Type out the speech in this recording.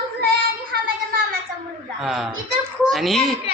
आणि हा माझ्या मामाचा मुलगा. ही तर खूप आणि?